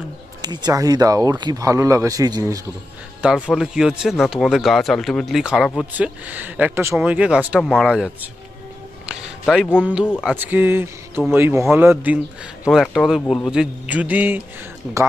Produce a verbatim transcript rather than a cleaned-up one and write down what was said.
কি চাহিদা, ওর কি ভালো লাগে সেই জিনিসগুলো। তার ফলে কি হচ্ছে না, তোমাদের গাছ আলটিমেটলি খারাপ হচ্ছে, একটা সময় গিয়ে গাছটা মারা যাচ্ছে। তাই বন্ধু, আজকে তোমার এই মহালয়ার দিন তোমার একটা কথা বলবো যে যদি গাছ